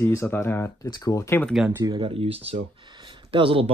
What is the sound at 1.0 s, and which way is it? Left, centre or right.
Speech, left.